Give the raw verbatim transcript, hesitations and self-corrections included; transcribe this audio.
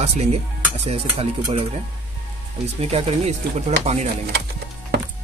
लेंगे, ऐसे ऐसे थाली के ऊपर रख रहे हैं। अब इसमें क्या करेंगे, इसके ऊपर थोड़ा पानी डालेंगे।